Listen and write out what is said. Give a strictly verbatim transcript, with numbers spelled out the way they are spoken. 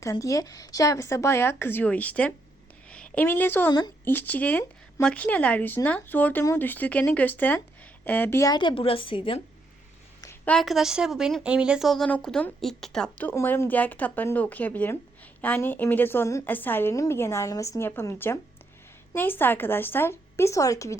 Diye Jarvis'e bayağı kızıyor işte. Emile Zola'nın işçilerin makineler yüzünden zor duruma düştüklerini gösteren e, bir yerde burasıydı. Ve arkadaşlar, bu benim Emile Zola'dan okuduğum ilk kitaptı. Umarım diğer kitaplarını da okuyabilirim. Yani Emile Zola'nın eserlerinin bir genellemesini yapamayacağım. Neyse arkadaşlar, bir sonraki